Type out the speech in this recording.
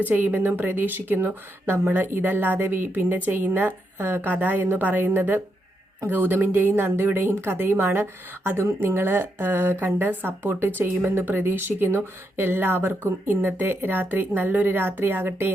ചെയ്യുമെന്നും പ്രതീക്ഷിക്കുന്നു. നമ്മൾ ഇതല്ലാതെ പിന്നെ ചെയ്യുന്ന കഥ എന്ന് പറയുന്നത് ഗൗതമിന്റെയും നന്ദയുടെയും കഥയുമാണ്. അതും നിങ്ങൾ കണ്ട് സപ്പോർട്ട് ചെയ്യുമെന്ന് പ്രതീക്ഷിക്കുന്നു. എല്ലാവർക്കും ഇന്നത്തെ രാത്രി നല്ലൊരു രാത്രിയാകട്ടെ.